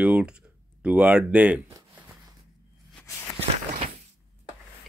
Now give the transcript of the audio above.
Toward them.